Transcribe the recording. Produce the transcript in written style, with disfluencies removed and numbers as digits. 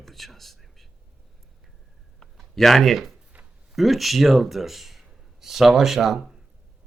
Yapacağız demiş. Yani 3 yıldır savaşan.